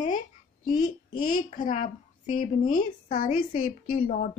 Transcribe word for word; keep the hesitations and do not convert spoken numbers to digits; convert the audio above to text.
है कि एक खराब सेब ने सारे सेब के लॉट।